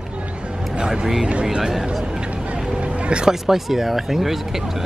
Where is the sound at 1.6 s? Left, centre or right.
Centre.